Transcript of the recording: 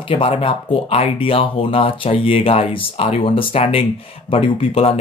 के बारे में आपको आइडिया होना चाहिए guys. Are you understanding? But you people are